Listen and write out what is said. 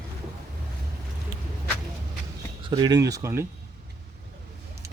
So reading చూసుకోండి.